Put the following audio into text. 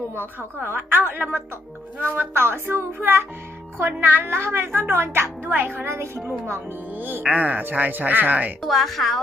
มุมมองเขาก็แบบว่า เอ้าเรามาต่อสู้เพื่อคนนั้นแล้วทำไมต้องโดนจับด้วยเขาน่าจะคิดมุมมองนี้ อ่าใช่ใช่ใช่ ตัวเขา